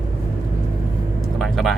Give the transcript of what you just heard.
สบายสบาย